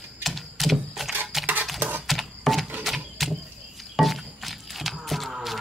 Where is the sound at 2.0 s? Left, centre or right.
Centre.